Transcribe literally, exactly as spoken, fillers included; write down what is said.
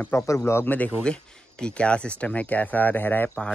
Proper vlog में देखोगे कि क्या सिस्टम है, कैसा रह रहा है पहाड़।